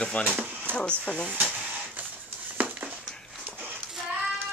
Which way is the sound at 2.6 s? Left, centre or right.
Right.